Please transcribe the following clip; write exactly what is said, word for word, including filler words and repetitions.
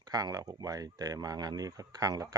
ข้างละหกใบ แต่มางานนี้ข้างละ